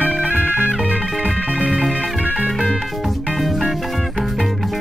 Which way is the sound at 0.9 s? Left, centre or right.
Right.